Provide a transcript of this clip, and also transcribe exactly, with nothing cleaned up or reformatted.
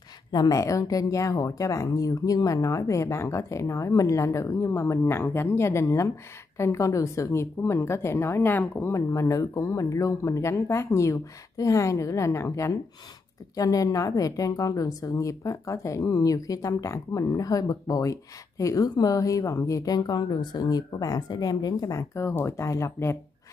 Là mẹ ơn trên gia hộ cho bạn nhiều. Nhưng mà nói về bạn có thể nói mình là nữ nhưng mà mình nặng gánh gia đình lắm. Trên con đường sự nghiệp của mình có thể nói nam cũng mình mà nữ cũng mình luôn, mình gánh vác nhiều. Thứ hai nữa là nặng gánh. Cho nên nói về trên con đường sự nghiệp á, có thể nhiều khi tâm trạng của mình nó hơi bực bội. Thì ước mơ hy vọng gì trên con đường sự nghiệp của bạn sẽ đem đến cho bạn cơ hội tài lộc đẹp.